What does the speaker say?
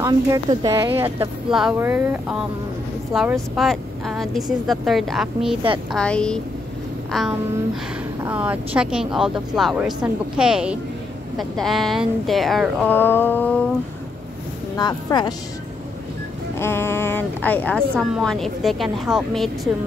I'm here today at the flower spot. This is the third Acme that I am checking all the flowers and bouquet, but then they are all not fresh. And I asked someone if they can help me to